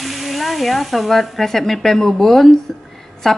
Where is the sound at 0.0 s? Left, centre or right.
Centre.